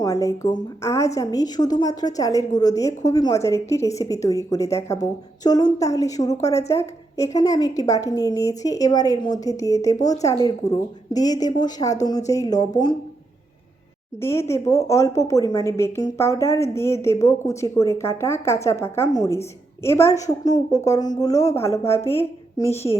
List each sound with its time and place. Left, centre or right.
0.0 s a woman's voice: centre
14.2 s a woman's voice: centre